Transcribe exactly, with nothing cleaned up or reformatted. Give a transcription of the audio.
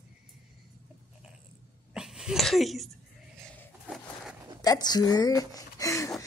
Guys, that's weird.